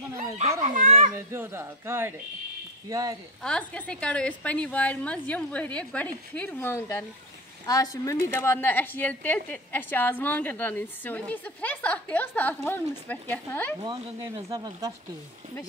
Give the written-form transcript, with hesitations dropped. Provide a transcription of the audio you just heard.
گرم لٲج مےٚ دیودار کاڑِ یارِ۔ آز کیٛاہ سا کَڑو أسۍ پنٛنہِ وارِ منٛز ییٚمہِ ؤہرِ گۄڈٕنِکۍ پھِرِ وانٛگَن۔ آز چھِ مٔمی دَپان، نہ، اَسہِ چھِ ییٚلہِ تیٚلہِ تہِ اَسہِ چھِ آز وانٛگَن رَنٕنۍ سیُن۔ مٔمی، سُہ پھرٛٮ۪س اَکھ تہِ ٲس نا اَتھ وانٛگنَس پٮ۪ٹھ کیٛاہ تام۔ وانٛگَن گٔے مےٚ زبردست۔